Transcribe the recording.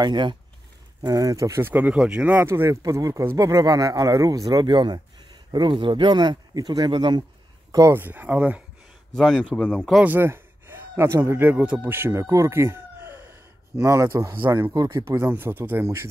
Fajnie to wszystko wychodzi. No a tutaj podwórko zbobrowane, ale rów zrobione. Rów zrobione i tutaj będą kozy, ale zanim tu będą kozy, na tym wybiegu to puścimy kurki. No ale to zanim kurki pójdą, to tutaj musi